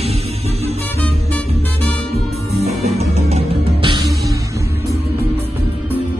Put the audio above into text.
(no speech)